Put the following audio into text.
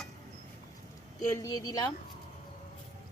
তেল দিয়ে দিলাম।